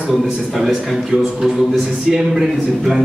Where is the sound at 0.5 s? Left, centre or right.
Centre.